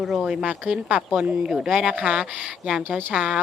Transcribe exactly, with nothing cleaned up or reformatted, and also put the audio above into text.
โรยมาขึ้นปะปนอยู่ด้วยนะคะ ยามเช้าๆ